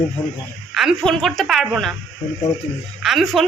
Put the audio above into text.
Phone করো। আমি phone করতে পারবো না। ফোন করো তুমি। আমি ফোন।